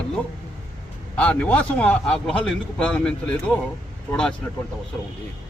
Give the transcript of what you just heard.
ఆ నివాసం ఆ గృహాలు ఎందుకు ప్రారంభించలేదో చూడాల్సినటువంటి అవసరం ఉంది.